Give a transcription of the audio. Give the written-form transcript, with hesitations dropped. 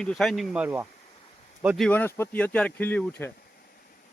Shining મારવા. બધી વનસ્પતિ અત્યારે ખીલી ઉઠે.